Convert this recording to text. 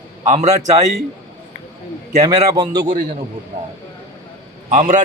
আমরা চাই ক্যামেরা বন্ধ করে যেন ভোট না হয়। আমরা।